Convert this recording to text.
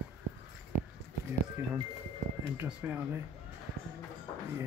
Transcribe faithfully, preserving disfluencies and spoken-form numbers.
ये इसके हम एंट्रेंस पे आ गए। ये।